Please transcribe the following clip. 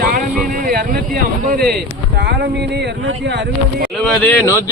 சால மீன் 250, சால மீன் 260. 70,